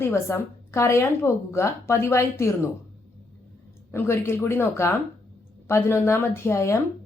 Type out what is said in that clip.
ദിവസം കരയാൻ പോകുക പതിവായി തീർന്നു. നമുക്കൊരിക്കൽ കൂടി നോക്കാം. 11-ാം അധ്യായം.